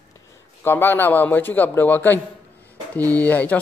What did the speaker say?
Còn bác nào mà mới truy cập được vào kênh thì hãy cho.